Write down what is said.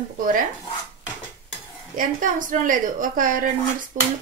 కూర ఎంత అవసరం లేదు, ఒక 2-3 స్పూన్లు.